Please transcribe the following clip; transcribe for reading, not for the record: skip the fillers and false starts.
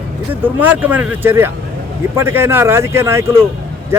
ఇది దుర్మార్గమైనటువంటి చర్య. ఇప్పటికైనా రాజకీయ నాయకులు